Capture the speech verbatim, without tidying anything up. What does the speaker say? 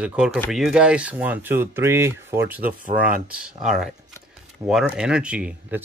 The code card for you guys. One, two, three, four to the front. All right. Water energy. Let's